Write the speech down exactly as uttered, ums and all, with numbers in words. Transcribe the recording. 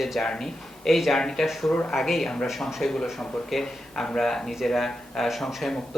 Journey, এই জার্নিটা শুরুর আগেই আমরা সংশয়গুলো সম্পর্কে আমরা নিজেরা সংশয়মুক্ত।